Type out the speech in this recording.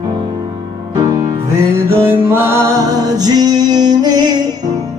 Vedo immagini.